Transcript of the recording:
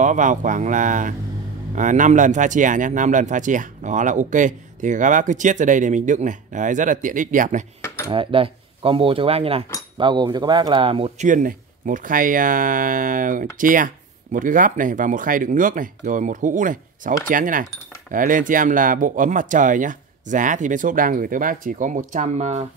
Vào khoảng là 5 lần pha chè nhé, 5 lần pha chè đó là ok. Thì các bác cứ chiết ra đây để mình đựng này. Đấy, rất là tiện ích đẹp này. Đấy, đây combo cho các bác như này, bao gồm cho các bác là một chuyên này, một khay tre, một cái gắp này và một khay đựng nước này, rồi một hũ này, 6 chén như này. Đấy, lên cho em là bộ ấm mặt trời nhá. Giá thì bên shop đang gửi tới bác chỉ có 100.